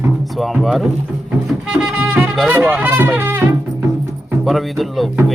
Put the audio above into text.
స్వామివారు గరుడ వాహనంపై పురవీధుల్లో.